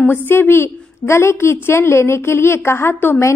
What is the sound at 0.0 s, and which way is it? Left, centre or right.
A woman's voice, left.